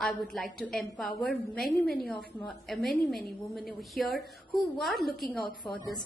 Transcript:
I would like to empower many, many women over here who are looking out for this.